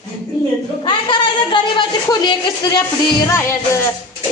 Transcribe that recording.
काय करायचं, गरीबाची खोली एकच तरी आपली राहायचं.